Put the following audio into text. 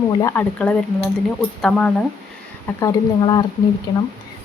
മൂല അടുക്കള വരുന്നതിന് ഉത്തമമാണ്. അക്കാര്യം നിങ്ങൾ അറിഞ്ഞിരിക്കണം.